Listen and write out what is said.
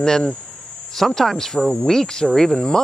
And then sometimes for weeks or even months.